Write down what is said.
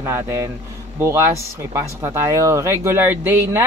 Natin. Bukas, may pasok na tayo. Regular day na.